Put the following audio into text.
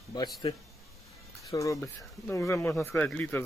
Бачите, що робиться? Ну, вже, можна сказати, літо.